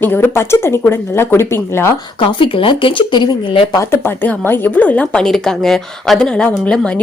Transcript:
நீங்க ஒரு பச்சை தண்ணி கூட நல்லா குடிப்பீங்களா? காஃபிக்கெல்லாம் கெஞ்சி தெரிவிங்கல்ல, பார்த்து பார்த்து அம்மா எவ்வளவு எல்லாம் பண்ணிருக்காங்க, அதனால அவங்கள